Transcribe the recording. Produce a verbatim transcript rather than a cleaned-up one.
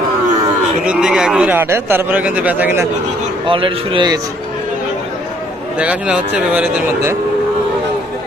শুরুর দিকে একবারে হাটে, তারপরে কিন্তু বেচা কিনা অলরেডি শুরু হয়ে গেছে, দেখাশোনা হচ্ছে ব্যাপারীদের মধ্যে।